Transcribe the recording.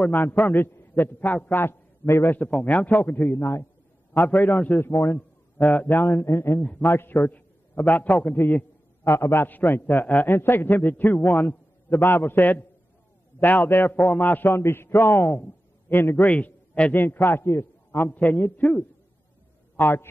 In my infirmities, that the power of Christ may rest upon me. I'm talking to you tonight. I prayed earnestly this morning down in Mike's church about talking to you about strength. In 2 Timothy 2:1, the Bible said, "Thou therefore, my son, be strong in the grace as in Christ Jesus." I'm telling you the truth. Our